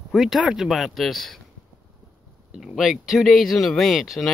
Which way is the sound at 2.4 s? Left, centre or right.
Centre.